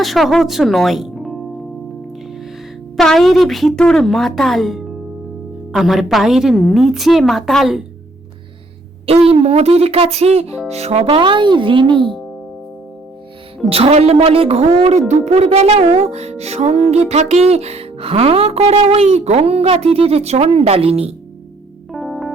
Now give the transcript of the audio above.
সহজ নয়। পায়ের ভিতর মাতাল, আমার পায়ের নিচে মাতাল। এই মদের কাছে সবাই ঋণী। ঝলমলে ঘোর দুপুরবেলাও সঙ্গে থাকে হাঁ করা ওই গঙ্গা তীরের চণ্ডালিনী।